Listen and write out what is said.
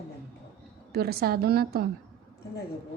Naman po. Pwersado na to. Talaga po?